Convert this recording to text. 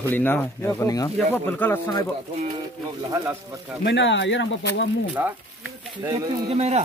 Kulina, ia koninga. Iako bilkal asangaibo. Maina, iarangba bawa mo.